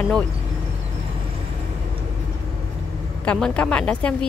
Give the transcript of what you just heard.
Nội. Cảm ơn các bạn đã xem video.